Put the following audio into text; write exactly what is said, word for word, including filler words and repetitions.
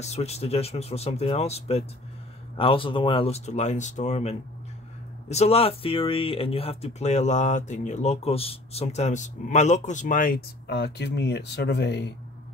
Switch the Judgments for something else, but I also don't want to lose to Lightning Storm, and it's a lot of theory, and you have to play a lot, and your locals sometimes, my locals might uh, give me sort of a